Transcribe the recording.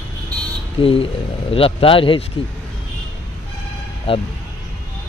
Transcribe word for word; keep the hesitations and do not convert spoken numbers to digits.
की रफ्तार है इसकी। अब।